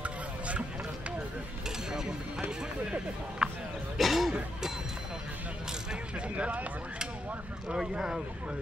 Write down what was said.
Oh, you have.